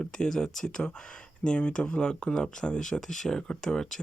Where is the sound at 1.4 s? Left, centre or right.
Left.